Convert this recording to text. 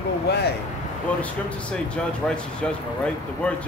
Way. Well, the scriptures say judge righteous judgment, right? The word